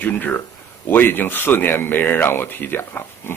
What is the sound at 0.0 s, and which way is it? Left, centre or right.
Speech, left.